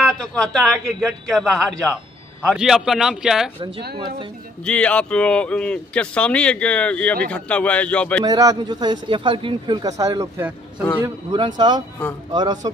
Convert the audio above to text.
तो कहता है कि गेट के बाहर जाओ। और जी आपका नाम क्या है? रंजीत कुमार सिंह। जी आप के सामने एक ये अभी घटना हुआ है जो मेरा आदमी जो था FR green fuel का सारे लोग थे, संजीव घूरन साहब और अशोक।